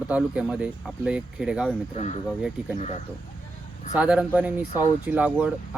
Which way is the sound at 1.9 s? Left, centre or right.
Left.